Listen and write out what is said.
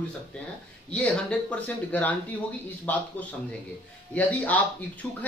सकते हैं। ये 100% गारंटी होगी, इस बात को समझेंगे। यदि आप इच्छुक हैं।